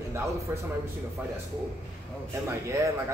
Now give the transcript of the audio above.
And that was the first time I ever seen a fight at school. Oh, and like, yeah, and like.